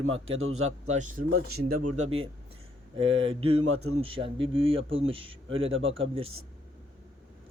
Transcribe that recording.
Ya da uzaklaştırmak için de burada bir düğüm atılmış, yani bir büyü yapılmış. Öyle de bakabilirsin.